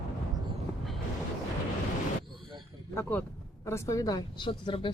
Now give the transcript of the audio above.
Так от, розповідай, що ти зробив.